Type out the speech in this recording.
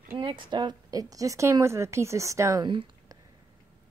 Next up, it just came with a piece of stone.